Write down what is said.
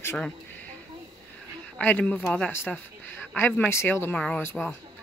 Room. I had to move all that stuff. I have my sale tomorrow as well.